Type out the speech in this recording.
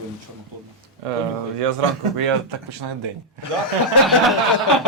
Чорну. Я зранку, я так починаю день. Да?